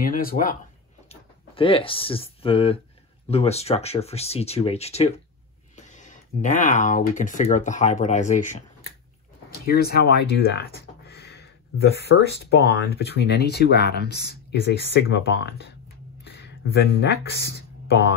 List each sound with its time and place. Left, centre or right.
0.0 s speech: left
9.7 s speech: left
12.1 s speech: left